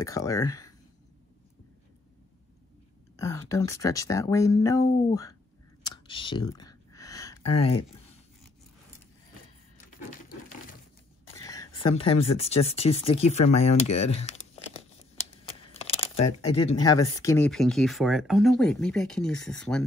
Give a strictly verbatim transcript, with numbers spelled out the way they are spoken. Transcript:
The color. Oh, don't stretch that way. No. Shoot. All right. Sometimes it's just too sticky for my own good. But I didn't have a skinny pinky for it. Oh, no, wait. Maybe I can use this one.